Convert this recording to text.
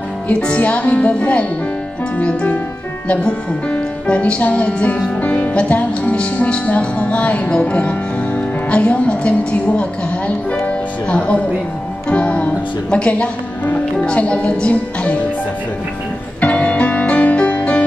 יציאה מבבל, אתם יודעים, נבוקו, ואני שרה את זה עם 250 איש מאחוריי באופרה. היום אתם תהיו הקהל, המקהלה של עבדים עלי.